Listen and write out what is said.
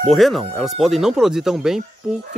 Morrer não, elas podem não produzir tão bem por